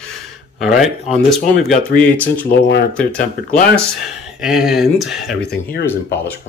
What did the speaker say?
All right, on this one, we've got 3/8 inch low iron clear tempered glass, and everything here is in polished chrome.